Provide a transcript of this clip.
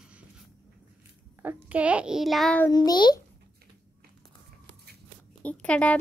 Okay, ఇలా ఉంది ఇక్కడ.